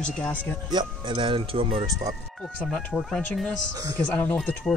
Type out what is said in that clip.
Use a gasket. Yep, and then into a motor swap. Because I'm not torque wrenching this, because I don't know what the torque